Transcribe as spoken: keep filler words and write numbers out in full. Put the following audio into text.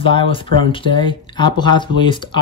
iOS Pro, and today Apple has released.